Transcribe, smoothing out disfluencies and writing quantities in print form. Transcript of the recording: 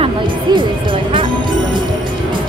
Like seriously, like how?